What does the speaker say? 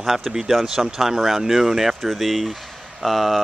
Have to be done sometime around noon after the